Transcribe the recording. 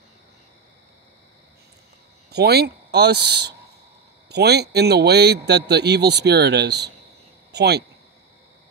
Point us, point in the way that the evil spirit is. Point.